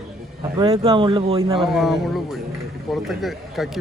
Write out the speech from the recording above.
അപ്പോഴേക്കും ആ മുള്ള് പോയിന്നാ പറഞ്ഞത്. ആ മുള്ളു പോയി പുറത്തേക്ക് കക്കി.